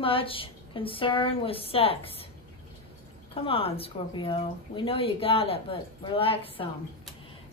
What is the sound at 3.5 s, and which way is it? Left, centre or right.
A woman's voice, centre.